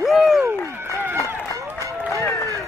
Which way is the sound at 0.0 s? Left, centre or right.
Centre.